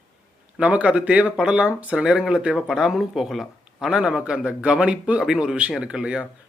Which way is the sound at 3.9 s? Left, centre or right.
Centre.